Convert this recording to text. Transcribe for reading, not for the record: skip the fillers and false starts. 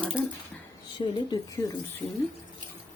Şöyle döküyorum suyunu.